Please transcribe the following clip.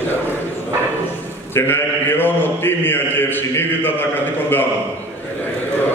Και να εκπληρώνω τίμια και ευσυνείδητα τα καθήκοντά μου.